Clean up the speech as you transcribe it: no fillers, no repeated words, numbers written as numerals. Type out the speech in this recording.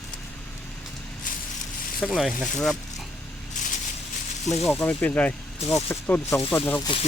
สักหน่อยนะครับ ไม่งอกก็ไม่เป็นไรงอกสักต้นสองต้นนะครับก็คือ